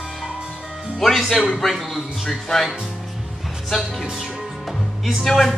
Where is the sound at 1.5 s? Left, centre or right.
Centre.